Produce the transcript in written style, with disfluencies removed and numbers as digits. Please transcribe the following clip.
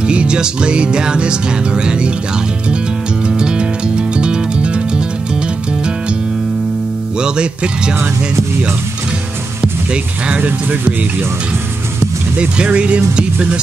He just laid down his hammer and he died. Well, they picked John Henry up, and they carried him to the graveyard, and they buried him deep in the